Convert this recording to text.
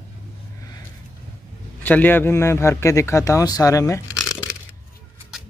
चलिए अभी मैं भर के दिखाता हूँ सारे में।